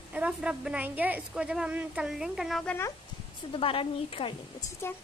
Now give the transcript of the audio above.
Rough rough बनाएंगे इसको, जब हम कलरिंग करना होगा ना तो दोबारा नीट कर लेंगे, ठीक है।